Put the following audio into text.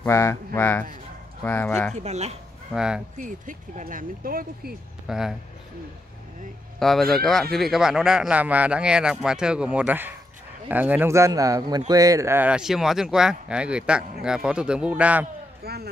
Và Thích thì bà làm. Và Có khi thích thì bà làm đến tối có khi. Và Ừ. Đấy. Rồi vừa rồi các bạn, quý vị các bạn nó đã làm mà đã nghe đọc bài thơ của một người nông dân ở miền quê là Chiêm Hóa Tuyên Quang. Đấy, gửi tặng Phó Thủ tướng Vũ Đức Đam.